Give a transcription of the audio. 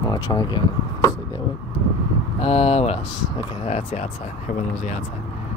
Electronic, yeah, they work. What else? Okay, that's the outside. Everyone knows the outside.